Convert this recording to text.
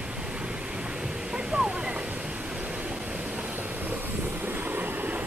会动哎。